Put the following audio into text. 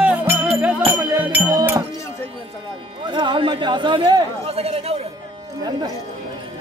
பேசாமல் எழுந்து போ. ஆள்மாட்டி அசாமே.